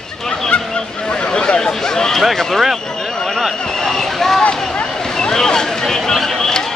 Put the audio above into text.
Back up the ramp. Yeah, why not?